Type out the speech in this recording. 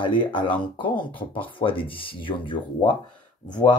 Aller à l'encontre parfois des décisions du roi, voire